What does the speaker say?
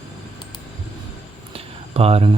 பாருங்கள்.